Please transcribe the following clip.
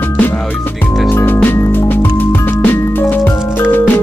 Nou, je dingen testen.